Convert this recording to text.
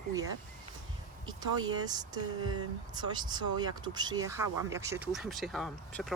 I to jest coś, co jak tu przyjechałam, jak się tu przyjechałam,